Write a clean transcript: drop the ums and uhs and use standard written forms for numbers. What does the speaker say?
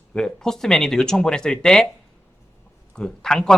그 Postman이도 요청 보냈을 때 그 단건.